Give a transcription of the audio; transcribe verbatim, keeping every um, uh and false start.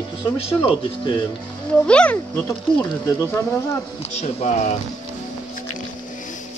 Tu są jeszcze lody w tym. No wiem. No to kurde, do zamrażarki trzeba.